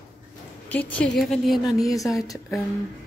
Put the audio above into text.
Geht hierher, wenn ihr in der Nähe seid.